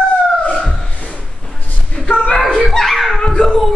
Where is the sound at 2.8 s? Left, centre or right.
Centre.